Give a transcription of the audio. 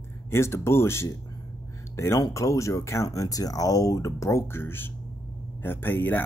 Here's the bullshit. They don't close your account until all the brokers have paid out.